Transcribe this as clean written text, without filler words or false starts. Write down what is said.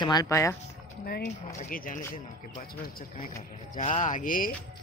संभाल पाया? नहीं। आगे जाने दे ना, के बच बच कहीं कर रहा है, जा आगे।